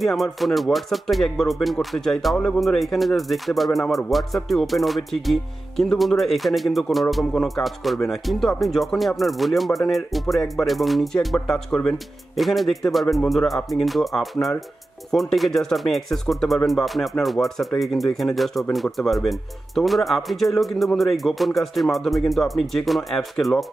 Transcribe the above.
আমার ফোনের হোয়াটসঅ্যাপটাকে একবার ওপেন করতে চাই, তাহলে বন্ধুরা এখানে জাস্ট দেখতে পারবেন আমার হোয়াটসঅ্যাপটি ওপেন হবে ঠিকই, কিন্তু বন্ধুরা এখানে কিন্তু কোনো রকম কোনো কাজ করবে না। কিন্তু আপনি যখনই আপনার ভলিউম বাটনের উপরে একবার এবং নিচে একবার টাচ করবেন, এখানে দেখতে পারবেন বন্ধুরা আপনি কিন্তু আপনার ফোনটিকে জাস্ট আপনি অ্যাক্সেস করতে পারবেন বা আপনি আপনার হোয়াটসঅ্যাপটাকে কিন্তু এখানে জাস্ট ওপেন করতে পারবেন। তো বন্ধুরা আপনি চাইলেও কিন্তু বন্ধুরা এই গোপন কাজটির মাধ্যমে কিন্তু আপনি যে কোনো অ্যাপসকে লক